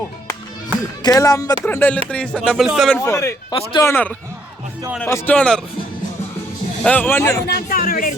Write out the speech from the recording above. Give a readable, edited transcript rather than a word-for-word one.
KL 52 L 3774, first owner, first owner വണ്ടി.